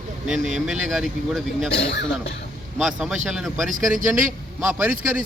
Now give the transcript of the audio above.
నేను ఎమ్మెల్యే గారికి కూడా విజ్ఞప్తి చేస్తున్నాను, మా సమస్యలను పరిష్కరించండి. మా.